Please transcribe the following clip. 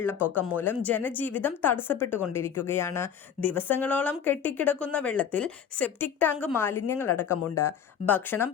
വെള്ളപ്പൊക്കം മൂലം ജനജീവിതം തടസ്സപ്പെട്ടുകൊണ്ടിരിക്കുകയാണ്. ദിവസങ്ങളോളം കെട്ടിക്കിടക്കുന്ന വെള്ളത്തിൽ സെപ്റ്റിക് ടാങ്ക് മാലിന്യങ്ങളടക്കമുണ്ട്. ഭക്ഷണം.